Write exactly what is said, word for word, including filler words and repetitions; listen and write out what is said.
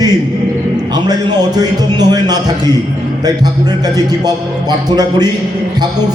আমরা যেন অচৈতন্য হয়ে না থাকি, তাই ঠাকুরের কাছে কৃপা প্রার্থনা করি। ঠাকুর।